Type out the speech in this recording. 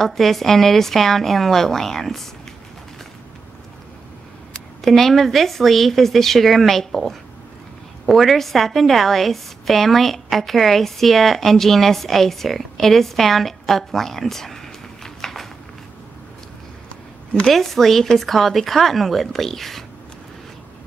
Celtis, and it is found in lowlands. The name of this leaf is the sugar maple. Order Sapindales, family Aceraceae, and genus Acer. It is found upland. This leaf is called the cottonwood leaf.